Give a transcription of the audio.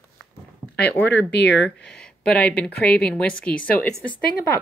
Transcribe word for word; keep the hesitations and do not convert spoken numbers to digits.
I order beer, but I'd been craving whiskey. So it's this thing about